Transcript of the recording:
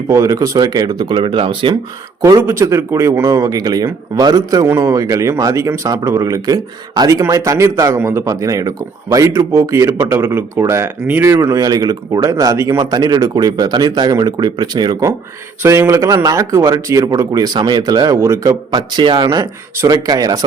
போவதற்கு சுரைக்காய் எடுத்துக்கொள்ள வேண்டியது அவசியம். கொழுப்பு சத்து இருக்கக்கூடிய உணவு வகைகளையும் வறுத்த உணவு வகைகளையும் அதிகம் சாப்பிடுபவர்களுக்கு அதிகமாய் தண்ணீர் தாகம் வந்து பார்த்தீங்கன்னா எடுக்கும். வயிற்றுப்போக்கு ஏற்பட்டவர்களுக்கு கூட, நீரிழிவு நோயாளிகளுக்கு கூட இந்த அதிகமாக தண்ணீர் தாகம் எடுக்கக்கூடிய பிரச்சனை இருக்கும். ஸோ இவங்களுக்கெல்லாம் நாக்கு வறட்சி ஏற்படக்கூடிய சமயத்தில் ஒரு கப் பச்சையான சுரைக்காய் ரச